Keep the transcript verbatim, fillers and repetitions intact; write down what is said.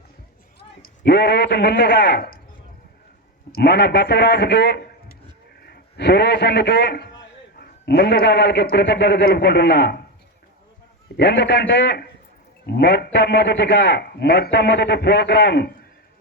ఈ రోజు ముందుగా మన బసవరాజుకి, సురేష్ అన్నకి ముందుగా వాళ్ళకి కృతజ్ఞత తెలుపుకుంటున్నా. ఎందుకంటే మొట్టమొదటిగా మొట్టమొదటి ప్రోగ్రాం.